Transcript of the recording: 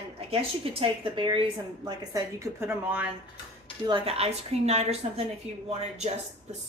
I guess you could take the berries and, like I said, you could put them on, do like an ice cream night or something if you wanted just the